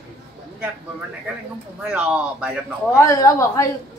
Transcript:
ผมอยากวันไหนก็เลยของผมให้รอใบรับรอง โอ้ยเราบอกให้